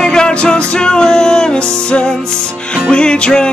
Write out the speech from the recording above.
Our toast to innocence. We drank.